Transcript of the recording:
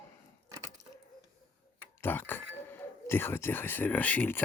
Так. Тихо, тихо, Сереж, фільтр.